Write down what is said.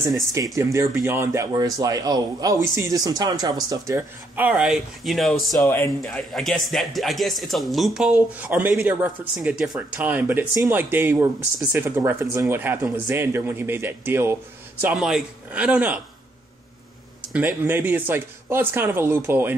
Escape them. They're beyond that, where it's like, oh, we see there's some time travel stuff there. All right, you know, so, and I guess it's a loophole, or maybe they're referencing a different time, but it seemed like they were specifically referencing what happened with Xander when he made that deal. So I'm like, I don't know. Maybe it's like, well, it's kind of a loophole, and